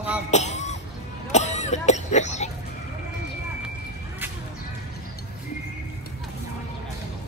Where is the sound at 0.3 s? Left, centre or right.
Left.